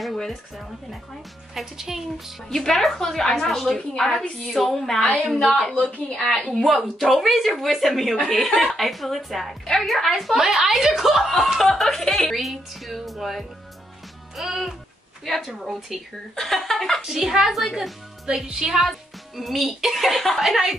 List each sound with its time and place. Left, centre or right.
1.5 s a woman's voice: centre
2.5 s a woman's voice: centre
5.5 s a woman's voice: centre
6.6 s a woman's voice: centre
14.3 s music: centre
15.2 s speech: centre
16.3 s a woman's voice: centre
17.0 s a woman's voice: centre
18.3 s speech: centre